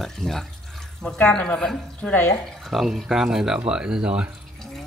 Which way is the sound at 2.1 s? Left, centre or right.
Left.